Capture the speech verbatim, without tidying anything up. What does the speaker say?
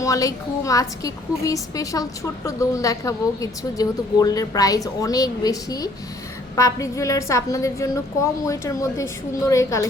আলাইকুম। আজকে খুবই স্পেশাল ছোট্ট দোল দেখাবো কিছু, যেহেতু গোল্ডের প্রাইস অনেক বেশি। পাপড়ি জুয়েলার্স আপনাদের জন্য কম ওয়েটের মধ্যে সুন্দর এই কালেকশন।